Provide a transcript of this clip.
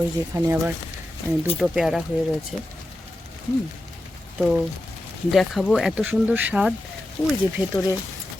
ওই যেখানে আবার দুটো পেয়ারা হয়ে রয়েছে। তো দেখাবো, এত সুন্দর স্বাদ। ওই যে ভেতরে।